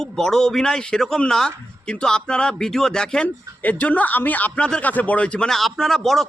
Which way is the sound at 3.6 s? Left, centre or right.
Left.